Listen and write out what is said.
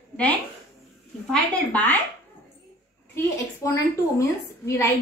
Then divided by 3 exponent 2 means we write.